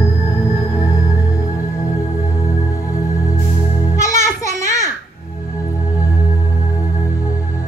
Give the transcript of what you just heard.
Halasana.